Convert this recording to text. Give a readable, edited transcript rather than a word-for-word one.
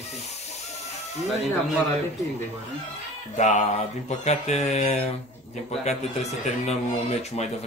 Nu neapărat, depinde. Da, din păcate trebuie să terminăm meciul mai devreme.